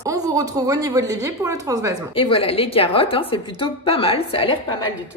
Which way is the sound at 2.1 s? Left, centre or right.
Centre.